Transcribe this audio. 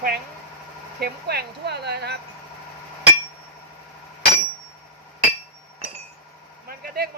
แขวงเข็มแกว่งทั่วเลยนะครับ มันกระเด้ง